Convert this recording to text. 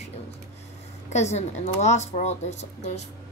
Because in the Lost World, there's